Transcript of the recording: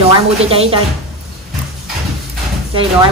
Đồ ai mua chay chay chay. Chay đồ ai.